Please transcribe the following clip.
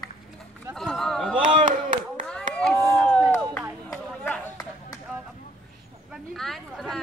Jawohl! 1, 3.